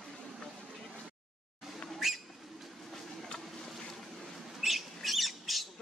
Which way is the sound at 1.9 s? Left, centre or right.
Centre.